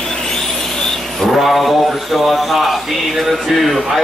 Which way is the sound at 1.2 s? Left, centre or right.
Centre.